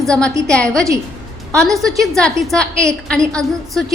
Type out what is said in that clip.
जमाती त्याऐवजी अनुसूचित जातीचा एक आणि अनुसूचित.